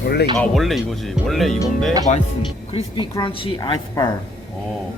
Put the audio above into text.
원래 이거. 아, 원래 이거지. 원래 이건데. 맛있음. Crispy crunchy ice bar. 어.